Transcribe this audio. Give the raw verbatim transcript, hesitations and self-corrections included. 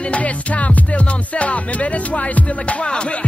In this time, still non sell out. Maybe that's why it's still a crime.